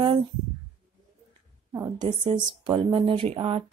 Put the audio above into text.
Now this is pulmonary artery.